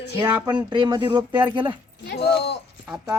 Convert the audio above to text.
हे आपण ट्रे मध्ये रोप तयार केलं. आता.